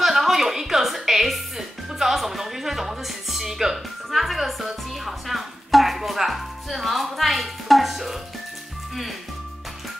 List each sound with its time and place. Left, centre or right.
0.0 s music: centre